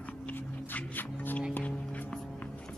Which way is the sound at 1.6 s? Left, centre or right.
Left.